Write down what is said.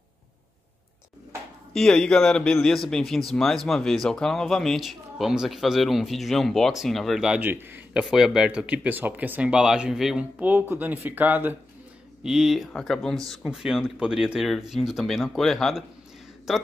E aí galera, beleza? Bem-vindos mais uma vez ao canal novamente. Vamos aqui fazer um vídeo de unboxing. Na verdade já foi aberto aqui, pessoal, porque essa embalagem veio um pouco danificada e acabamos desconfiando que poderia ter vindo também na cor errada.